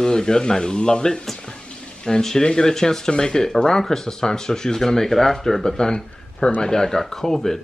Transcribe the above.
Really good, and I love it. And she didn't get a chance to make it around Christmas time, so she was going to make it after, but then her and my dad got COVID.